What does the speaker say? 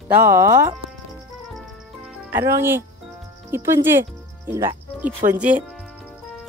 너 아롱이 이쁜지 일로와. 이쁜지.